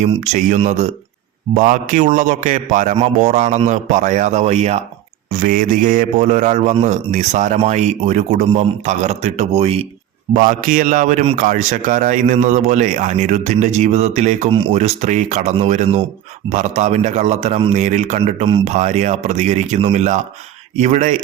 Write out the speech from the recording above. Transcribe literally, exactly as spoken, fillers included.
ചെയ്യുന്നത്. ബാക്കിയുള്ളതൊക്കെ പരമ ബോറാണെന്ന് പറയാതെ വയ്യ. വേദികയെ പോലൊരാൾ വന്ന് നിസാരമായി ഒരു കുടുംബം തകർത്തിട്ട് പോയി. ബാക്കിയെല്ലാവരും കാഴ്ചക്കാരായി നിന്നതുപോലെ അനിരുദ്ധിന്റെ ജീവിതത്തിലേക്കും ഒരു സ്ത്രീ കടന്നുവരുന്നു. ഭർത്താവിന്റെ കള്ളത്തരം നേരിൽ കണ്ടിട്ടും ഭാര്യ പ്രതികരിക്കുന്നുമില്ല. ഇവിടെ.